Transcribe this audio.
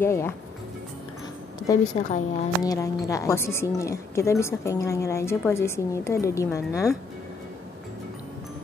Ya. Kita bisa kayak ngira-ngira posisinya. Kita bisa kayak ngira-ngira aja posisinya itu ada di mana.